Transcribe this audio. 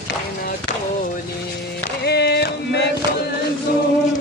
सीना खोले। उम्मे कुलसूम।